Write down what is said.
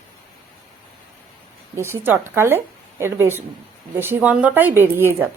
বেশি চটকালে এর বেশি গন্ধটাই বেরিয়ে যাবে।